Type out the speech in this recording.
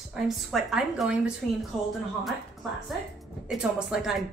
I'm going between cold and hot, classic. It's almost like I'm